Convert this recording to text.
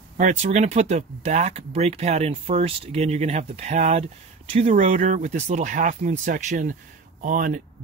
All right, so we're going to put the back brake pad in first. Again, you're going to have the pad to the rotor with this little half moon section on